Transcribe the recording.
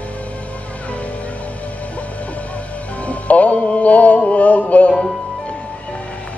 Allahu Akbar.